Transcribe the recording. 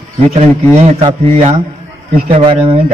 वितरण किए हैं काफ़ी यहाँ, इसके बारे में।